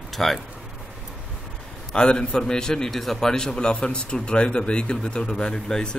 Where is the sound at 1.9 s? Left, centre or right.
Left.